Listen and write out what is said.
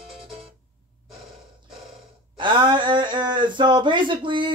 So basically,